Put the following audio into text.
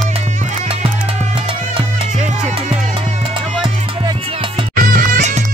Che, Chetilé.